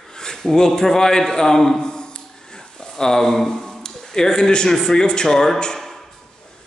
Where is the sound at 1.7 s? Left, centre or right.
Left.